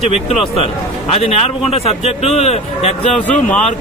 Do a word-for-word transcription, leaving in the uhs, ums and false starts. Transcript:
వ్యక్తులు వస్తారు. అది నేర్పకుండా subject, exams, mark.